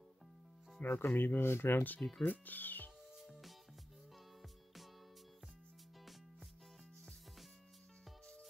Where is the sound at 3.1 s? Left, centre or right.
Centre.